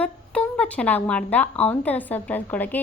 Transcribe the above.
ತುಂಬ ಚೆನ್ನಾಗಿ ಮಾಡ್ದ. ಅವನ ಥರ ಸರ್ಪ್ರೈಸ್ ಕೊಡೋಕ್ಕೆ.